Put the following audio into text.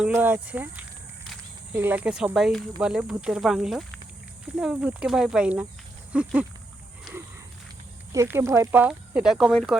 Bungalow আছে, এগুলাকে সবাই বলে ভূতের বাংলো, কিন্তু আমি ভূতকে ভয় পাই না। কে কে ভয় পাও সেটা কমেন্ট করো।